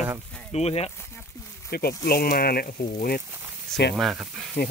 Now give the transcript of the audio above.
ครับ ดูสิฮะ พี่กบลงมาเนี่ยโอ้โหเนี่ย สูงมากครับ นี่